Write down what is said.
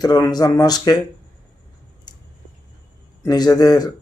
রমজান মাসকে নিজেদের।